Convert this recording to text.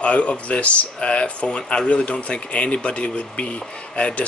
Out of this phone. I really don't think anybody would be